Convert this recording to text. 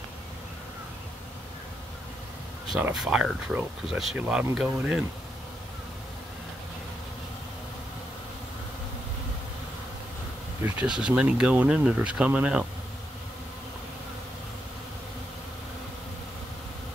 It's not a fire drill, because I see a lot of them going in. There's just as many going in as there's coming out.